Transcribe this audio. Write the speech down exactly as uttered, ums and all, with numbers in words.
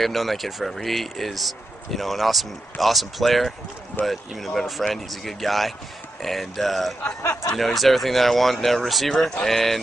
I've known that kid forever. He is, you know, an awesome, awesome player, but even a better friend. He's a good guy, and uh, you know, he's everything that I want in a receiver. And.